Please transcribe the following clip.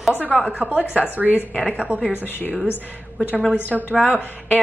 Also got a couple accessories and a couple pairs of shoes, which I'm really stoked about.